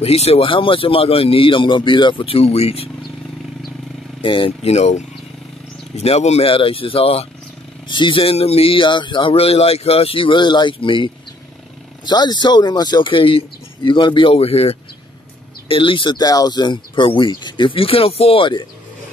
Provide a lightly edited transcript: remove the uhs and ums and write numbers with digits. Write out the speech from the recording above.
But he said, well, how much am I going to need? I'm going to be there for 2 weeks. And, you know, he's never met her. He says, oh, she's into me. I really like her. She really likes me. So I just told him, I said, okay, you're going to be over here at least 1,000 per week, if you can afford it.